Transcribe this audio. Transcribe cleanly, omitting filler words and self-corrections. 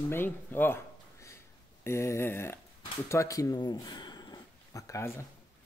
Bem, ó, eu tô aqui na casa.